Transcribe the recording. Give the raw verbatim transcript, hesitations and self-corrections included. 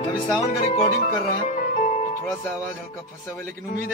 अभी सावन का रिकॉर्डिंग कर रहे हैं तो थोड़ा सा आवाज हल्का फंसा हुआ है, लेकिन उम्मीद है।